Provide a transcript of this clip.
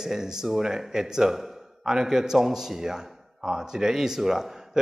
善事呢会做，按呢叫总持啊，啊，一个意思啦。